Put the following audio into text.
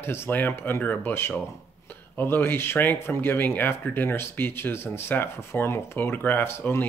His lamp under a bushel. Although he shrank from giving after-dinner speeches and sat for formal photographs only